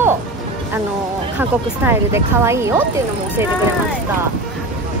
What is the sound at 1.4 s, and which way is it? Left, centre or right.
Speech, centre.